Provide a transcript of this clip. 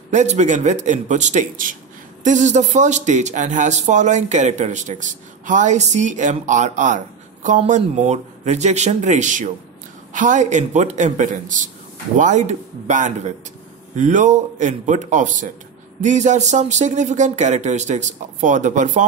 Let's begin with input stage. This is the first stage and has following characteristics: high CMRR, common mode rejection ratio, high input impedance, wide bandwidth, low input offset. These are some significant characteristics for the performance.